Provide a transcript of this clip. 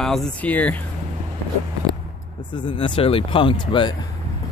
Miles is here. This isn't necessarily punked, but.